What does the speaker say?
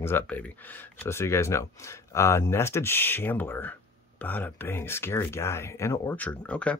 Up, baby. So you guys know. Nested Shambler. Bada bing. Scary guy. And an orchard. Okay.